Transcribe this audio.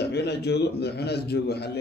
Madaxweynaha joogo, madaxweynahaas joogo waxaa.